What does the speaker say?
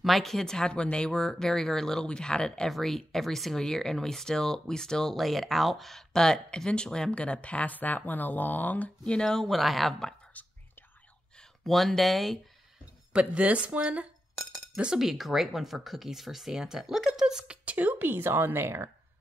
My kids had when they were very, very little. We've had it every single year, and we still lay it out. But eventually I'm going to pass that one along, you know, when I have my first grandchild one day. But this one, this will be a great one for Cookies for Santa. Look at those tubies on there.